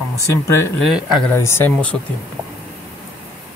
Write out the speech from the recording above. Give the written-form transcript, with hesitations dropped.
Como siempre, le agradecemos su tiempo.